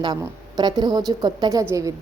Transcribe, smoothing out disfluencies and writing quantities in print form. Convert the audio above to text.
ప్రతిరోజు కొత్తగా జీవిద్దాం.